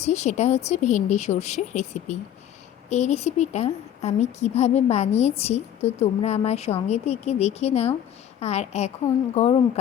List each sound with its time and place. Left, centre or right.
0.0 s a woman's voice: left